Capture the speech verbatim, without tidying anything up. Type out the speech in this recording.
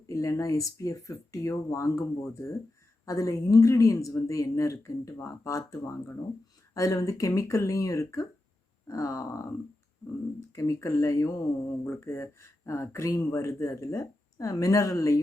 இல்லைன்னா எஸ்பிஎஃப் ஃபிஃப்டியோ வாங்கும்போது அதில் இன்க்ரீடியன்ட்ஸ் வந்து என்ன இருக்குன்ட்டு வா பார்த்து வாங்கணும். அதில் வந்து கெமிக்கல்லையும் இருக்குது, கெமிக்கல்லையும் உங்களுக்கு க்ரீம் வருது, அதில் மினரல்லையும்.